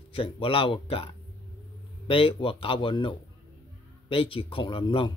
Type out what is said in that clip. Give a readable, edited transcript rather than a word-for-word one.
tseem ua laj ua kam, peb ua qav ua num, peb tsis khoom los mloog.